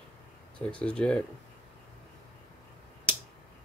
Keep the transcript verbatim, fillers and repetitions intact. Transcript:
Texas Jack.